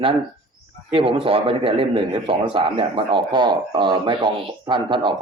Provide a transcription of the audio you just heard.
นั้น ที่ผมสอนไปตั้งแต่เล่ม1เล่ม2เล่ม3เนี่ยมันออกข้อแม่กองท่านออก